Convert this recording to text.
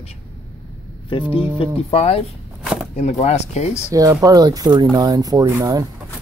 50, 55 in the glass case? Yeah, probably like 39, 49.